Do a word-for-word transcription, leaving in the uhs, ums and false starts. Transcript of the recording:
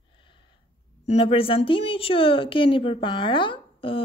Në prezantimin që keni përpara,